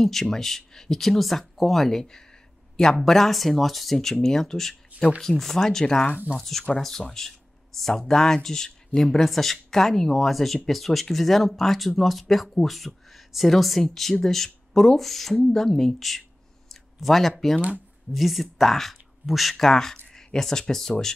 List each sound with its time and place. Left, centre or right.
0.0 s speech: centre
17.6 s speech: right
18.1 s speech: centre